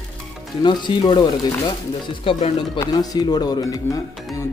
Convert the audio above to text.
பார்த்தீங்கன்னா சீலோடு வருது. இல்லை, இந்த சிஸ்கா பிராண்ட் வந்து பார்த்தீங்கன்னா சீலோடு வரும் என்றைக்குமே. இது.